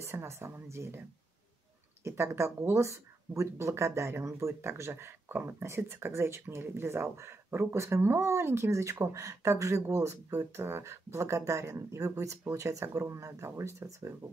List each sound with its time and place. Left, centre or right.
0.0 s speech: right
2.0 s speech: right